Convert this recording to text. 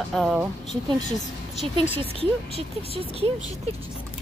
Uh-oh. She thinks she's cute. She thinks she's cute. She thinks she's...